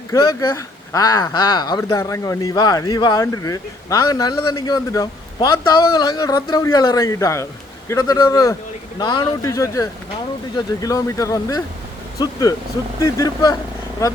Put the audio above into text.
கேட்க ஆ அப்படிதான் இறங்க, நீ வா நீ வான்ட்டு நாங்கள் நல்லதை நீங்கள் வந்துட்டோம். பார்த்தா அவங்க அங்கே ரத்னபுரியால் இறங்கிட்டாங்க. கிட்டத்தட்ட ஒரு 400 சொச்ச கிலோமீட்டர் வந்து சுற்றி திருப்ப.